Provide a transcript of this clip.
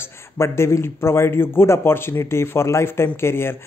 but they will provide you good opportunity for lifetime career.